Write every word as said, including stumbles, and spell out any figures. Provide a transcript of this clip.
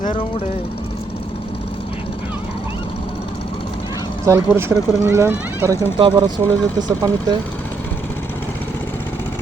জাল পরিষ্কার করে নিলেন, তারা কিন্তু আবার চলে যেতেছে পানিতে।